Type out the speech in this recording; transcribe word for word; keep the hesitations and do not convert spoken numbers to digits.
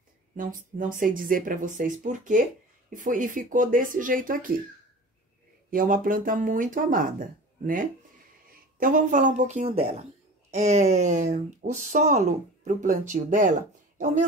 Não, não sei dizer pra vocês por quê, e, foi, e ficou desse jeito aqui. E é uma planta muito amada, né? Então, vamos falar um pouquinho dela. É, o solo pro plantio dela é o mesmo.